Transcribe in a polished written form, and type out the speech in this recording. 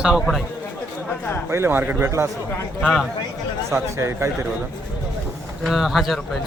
सहावा खोडा आहे. पहिले मार्केट भेटला असेल. हा. 700 आहे काहीतरी होतं. 1000 रुपये.